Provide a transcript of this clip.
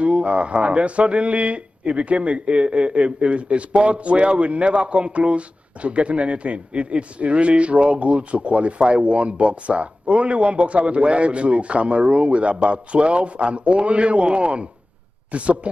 And then suddenly it became a sport where we never come close to getting anything. It really struggled to qualify one boxer. Only one boxer went to the last Olympics. Cameroon with about 12 and only one. Disappointed.